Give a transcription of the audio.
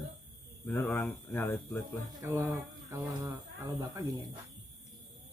Bener orang nyalek lah. Kalau bapak gini.